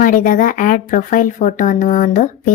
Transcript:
ಮಾಡಿದಾಗ add profile photo ಅನ್ನುವ ಒಂದು.